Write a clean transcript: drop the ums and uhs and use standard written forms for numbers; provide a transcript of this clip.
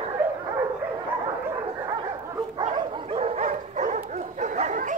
(no speech)